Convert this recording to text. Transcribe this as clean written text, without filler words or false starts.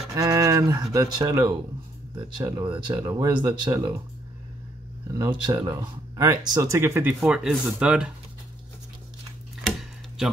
And the cello. The cello, the cello. Where's the cello? No cello. All right, so ticket 54 is the dud. Jump.